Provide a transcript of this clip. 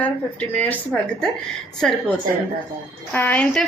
50 minutes మగ్గితే సరిపోతుంది. ఇంతే.